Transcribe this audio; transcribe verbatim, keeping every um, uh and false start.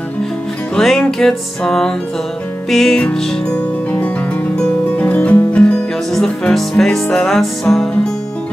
Blankets on the beach. Yours is the first face that I saw.